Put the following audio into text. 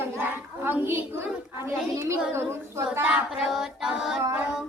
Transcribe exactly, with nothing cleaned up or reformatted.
अंगीकृत आणि अधिनियमित करून स्वतः. प्रत.